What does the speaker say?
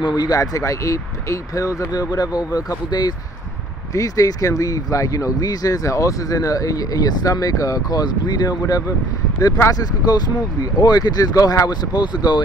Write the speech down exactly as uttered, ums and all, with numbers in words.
Where you gotta take like eight eight pills of it or whatever over a couple days. These things can leave like, you know, lesions and ulcers in, a, in, your, in your stomach, uh, cause bleeding or whatever. The process could go smoothly, or it could just go how it's supposed to go.